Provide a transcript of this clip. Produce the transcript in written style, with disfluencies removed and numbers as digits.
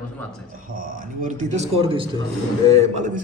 वाचायचं. हा, आणि वरती इथं स्कोअर दिसतोय. मला.